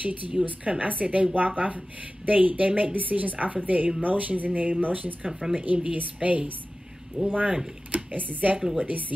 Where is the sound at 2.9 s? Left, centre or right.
Right.